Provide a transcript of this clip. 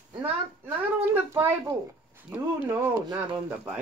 Not on the Bible. You know, not on the Bible.